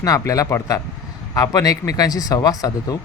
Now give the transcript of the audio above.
आपल्याला पडतात. आपण एकमेकांशी संवाद साधतो.